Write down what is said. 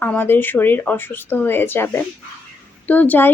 আমাদের শরীর অসুস্থ হয়ে যাবে। তো যাই।